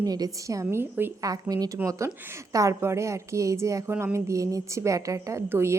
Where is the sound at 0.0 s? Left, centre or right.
Right.